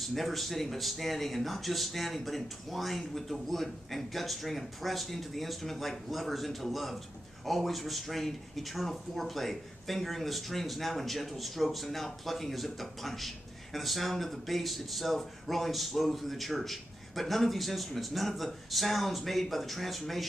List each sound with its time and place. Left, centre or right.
0.0 s speech: centre